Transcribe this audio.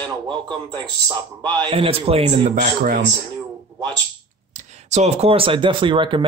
Welcome, thanks for stopping by. And it's playing in the background. So of course, I definitely recommend.